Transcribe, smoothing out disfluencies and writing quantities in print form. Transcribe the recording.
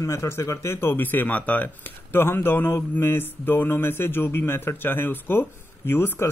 Method से करते हैं तो भी सेम आता है। तो हम दोनों में से जो भी मेथड चाहें उसको यूज कर।